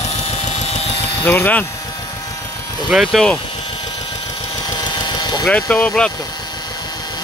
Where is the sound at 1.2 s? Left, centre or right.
Left.